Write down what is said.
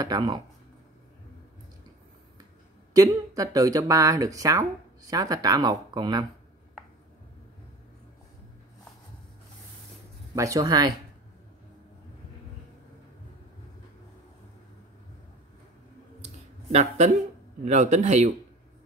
Trả 1. 9 ta trừ cho 3 được 6, 6 ta trả 1 còn 5. Bài số 2. Đặt tính rồi tính hiệu.